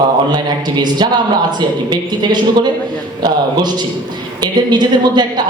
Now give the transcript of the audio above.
Online activist যারা আমরা আছি আর কি, ব্যক্তি থেকে শুরু করে গোষ্ঠী, এদের নিজেদের মধ্যে একটা।